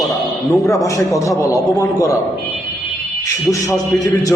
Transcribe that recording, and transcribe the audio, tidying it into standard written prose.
করা, নোংরা ভাষায় কথা বলা, অপমান করা, দুঃসাহস পৃথিবীর।